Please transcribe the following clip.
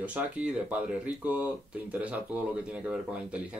Kiyosaki, de Padre Rico, te interesa todo lo que tiene que ver con la inteligencia.